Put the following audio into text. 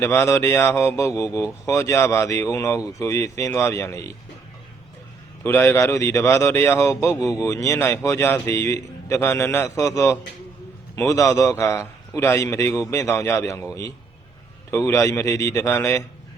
တပါးသောတရားဟောပုဂ္ဂိုလ်ကို ဟောကြားပါစေဦးလောဟုဆို၍ ဆင်းသွားပြန်လေ၏။ ထိုဒါယကာတို့သည် တပါးသောတရားဟောပုဂ္ဂိုလ်ကို ညဉ့်၌ဟောကြားစေ၍ တဖန်နံနက်စောစော မိုးသောက်သောအခါ ဥဒါယီမထေရ်ကို ပင့်ဆောင်ကြပြန်ကုန်၏။ ထိုဥဒါယီမထေရ်သည် တဖန်လည်း